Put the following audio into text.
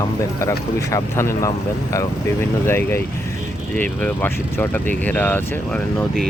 নামবেন তারা খুবই সাবধানে নামবেন, কারণ বিভিন্ন জায়গায় যে এইভাবে বাঁশের চটা দিয়ে ঘেরা আছে, মানে নদী।